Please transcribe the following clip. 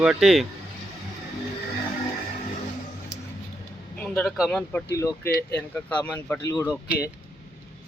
కాబట్టి ముందర కమాన్ పట్టీలు ఓకే, వెనక కమాన్ పట్టీలు కూడా ఓకే.